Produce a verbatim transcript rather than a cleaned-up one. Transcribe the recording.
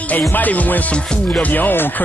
And you might even win some food of your own.